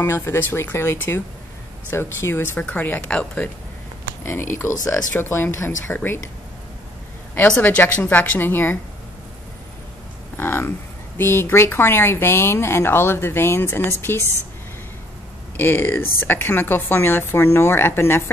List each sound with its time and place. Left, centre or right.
0.0 s a woman's voice: left; by 3.4 s centre
4.2 s a woman's voice: left
7.6 s a woman's voice: left
10.3 s a sound: left
11.1 s speech: left
15.5 s a woman's voice: left